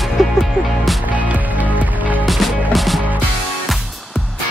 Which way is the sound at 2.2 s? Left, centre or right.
Centre.